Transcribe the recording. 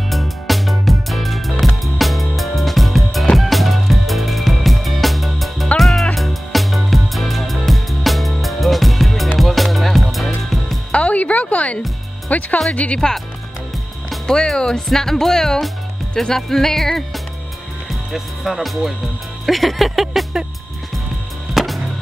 Oh, he broke one. Which color did you pop? Blue. It's not in blue. There's nothing there. Guess it's not a boy then.